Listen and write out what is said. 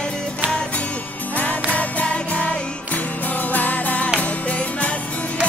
るはず。あなたがいつも笑えていますよ。